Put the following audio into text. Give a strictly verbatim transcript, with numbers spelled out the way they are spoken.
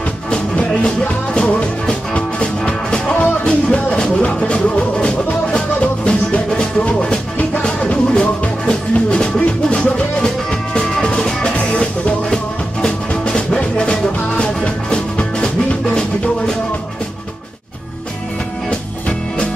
Velünk játszol, ordíts vele, hogy rock and roll, a dolgát a basszus neked szól, gitár újra megfeszül, ritmusra gerjed. Eljött a banda, megremeg a ház, mindenki tolja.